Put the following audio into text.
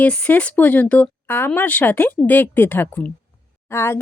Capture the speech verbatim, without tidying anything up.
শেষ পর্যন্ত আমার সাথে দেখতে থাকুন। আগে।